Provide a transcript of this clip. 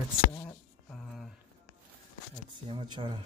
It's at. Let's see, I'm gonna try to.